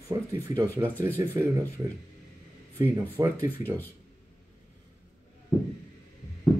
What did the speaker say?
Fuerte y filoso, las tres F de un anzuelo. Fino, fuerte y filoso.